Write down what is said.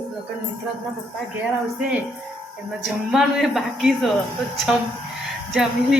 નકર મિત્રાજના પપ્પા ઘેર આવશે, એમને જમવાનું એ બાકી છે, તો જમી.